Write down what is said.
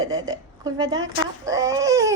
คุณแพนด้าครับเอ้ย